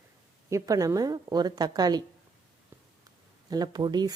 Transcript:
இப்போ நம்ம ஒரு தக்காளி நல்லா பொடி.